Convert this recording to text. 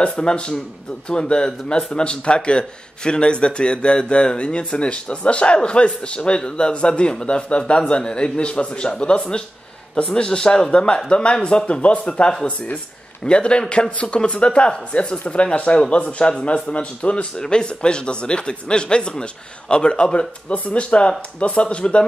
מערסטע מענטשן טוען די מערסטע מענטשן טאקע פירן אויס דער ענין צו נישט, דאס איז א שאלה, איך ווייס נישט, איך ווייס, דאס איז א דיון, מען דארף דן זיין אויב נישט וואס איז פשט, אבער דאס איז נישט די שאלה אויף דער מאמר. דער מאמר זאגט וואס די תכלית איז, און יעדער איינער קען צוקומען צו דער תכלית. יעצט וועסטו פרעגן א שאלה וואס איז פשט אז מערסטע מענטשן טוען נישט, איך ווייס נישט דאס איז ריכטיג צו נישט, ווייס איך נישט, אבער דאס איז נישט א, דאס האט נישט מיט דעם.